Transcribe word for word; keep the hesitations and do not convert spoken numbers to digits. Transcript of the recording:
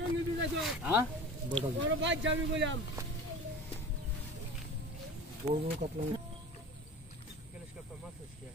হ্যাঁ। বড় বড় কাতলা।